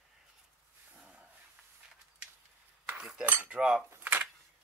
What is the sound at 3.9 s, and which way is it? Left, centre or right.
Camera, right.